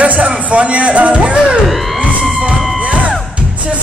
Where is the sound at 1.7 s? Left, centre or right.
Centre.